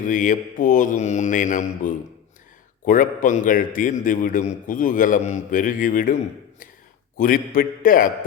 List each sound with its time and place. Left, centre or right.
0.0 s a man's voice: left
7.2 s a man's voice: left